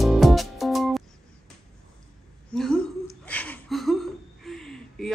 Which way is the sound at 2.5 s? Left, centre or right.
Centre.